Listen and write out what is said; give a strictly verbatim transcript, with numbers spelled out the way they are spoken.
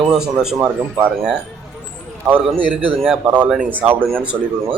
எவ்வளோ சந்தோஷமாக இருக்குன்னு பாருங்கள். அவருக்கு வந்து இருக்குதுங்க, பரவாயில்ல நீங்கள் சாப்பிடுங்கன்னு சொல்லி கொடுக்கும்போது.